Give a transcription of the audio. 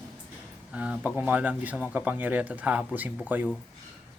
Pagmamahal ng Diyos ang mga kapangyarihan at hahaplusin po kayo.